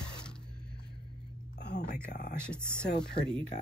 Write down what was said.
Oh my gosh, it's so pretty, you guys.